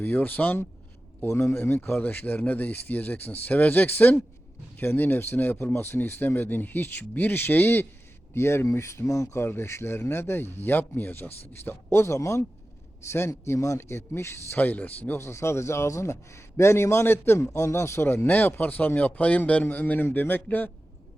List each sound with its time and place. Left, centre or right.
0.0 s speech: left
1.2 s a man's voice: left
1.6 s a man's voice: left
14.5 s speech: left
15.2 s a man's voice: left